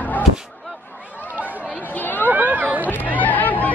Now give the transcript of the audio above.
Thank you.